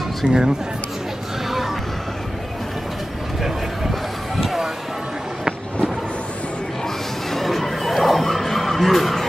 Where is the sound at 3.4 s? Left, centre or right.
Centre.